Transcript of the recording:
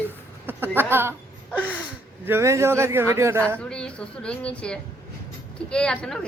জমে যাও আজকে ভিডিওটা। শাশুড়ি শ্বশুর হয়ে গেছে, ঠিকই আছে না?